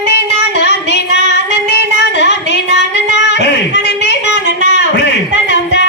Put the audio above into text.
நானே நானே நானே நானே நானே. ஏய். நானே நானே. ஏய். தனம்.